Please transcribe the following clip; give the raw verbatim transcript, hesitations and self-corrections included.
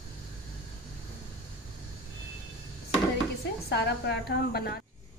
इसी तरीके से सारा पराठा हम बना।